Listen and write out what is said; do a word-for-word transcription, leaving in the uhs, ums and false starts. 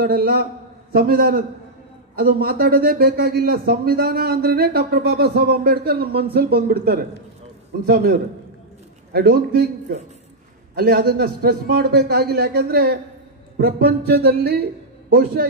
ಮಾತಾಡಲ್ಲ ಸಂವಿಧಾನ, ಅದು ಮಾತಾಡೋದೇ ಬೇಕಾಗಿಲ್ಲ. ಸಂವಿಧಾನ ಅಂದ್ರೇನೆ ಡಾಕ್ಟರ್ ಬಾಬಾ ಸಾಹೇಬ್ ಅಂಬೇಡ್ಕರ್ ನಮ್ಮ ಮನಸ್ಸಲ್ಲಿ ಬಂದ್ಬಿಡ್ತಾರೆ ಮುನ್ಸ್ವಾಮಿ ಅವರು. I don't think ಅಲ್ಲಿ ಅದನ್ನ ಸ್ಟ್ರೆಸ್ ಮಾಡಬೇಕಾಗಿಲ್ಲ. ಯಾಕಂದ್ರೆ ಪ್ರಪಂಚದಲ್ಲಿ ಬಹುಶಃ.